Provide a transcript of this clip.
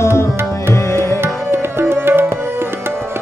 (no speech)